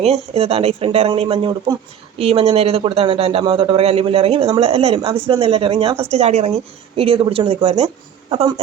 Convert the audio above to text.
ഇത് താണ്ട ഈ ഫ്രണ്ട് ഇറങ്ങി ഈ മഞ്ഞ ഉടുപ്പും ഈ മഞ്ഞ നേരത്തെ കൊടുത്താണ് കേട്ടോ എന്റെ അമ്മ. തൊട്ട് പുറകെ അല്ലിമുല്ല ഇറങ്ങി. നമ്മൾ എല്ലാവരും ആ ബസ്സിൽ വന്ന് എല്ലാവരും ഇറങ്ങി. ഞാൻ ഫസ്റ്റ് ചാടി ഇറങ്ങി വീഡിയോ ഒക്കെ പിടിച്ചുകൊണ്ട് നിൽക്കുമായിരുന്നേ. അപ്പം.